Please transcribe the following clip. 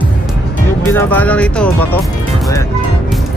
Yung binabala rito, bato. Ayan.